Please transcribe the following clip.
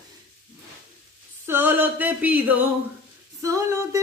Solo te pido, solo te